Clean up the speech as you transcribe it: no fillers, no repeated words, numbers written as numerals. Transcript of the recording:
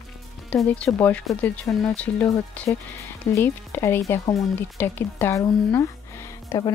তো দেখছো বয়স্কদের জন্য ছিল হচ্ছে লিফট। আর এই দেখো মন্দিরটা কি দারুণ না। তারপরে।